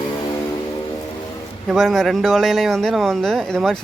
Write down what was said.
இங்கே பாருங்கள், ரெண்டு வலையிலையும் வந்து நம்ம வந்து இது மாதிரி.